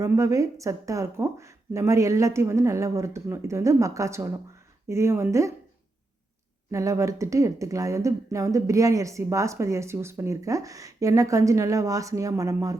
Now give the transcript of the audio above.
ரொம்பவே சத்தாக இருக்கும். இந்த மாதிரி எல்லாத்தையும் வந்து நல்லா வறுத்துக்கணும். இது வந்து மக்காச்சோளம், இதையும் வந்து நல்லா வறுத்துட்டு எடுத்துக்கலாம். இது வந்து நான் வந்து பிரியாணி அரிசி, பாஸ்மதி அரிசி யூஸ் பண்ணியிருக்கேன். ஏன்னா கஞ்சி நல்லா வாசனையாக மணமாக இருக்கும்.